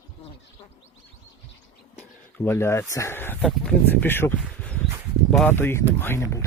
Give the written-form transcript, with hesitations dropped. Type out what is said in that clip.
Валяється. А так, в принципі, щоб багато їх немає, не буде.